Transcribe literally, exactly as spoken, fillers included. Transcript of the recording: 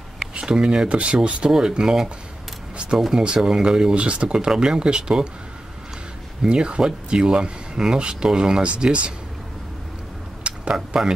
Что меня это все устроит, но столкнулся, я вам говорил, уже с такой проблемкой, что не хватило. Ну что же у нас здесь? Так, память.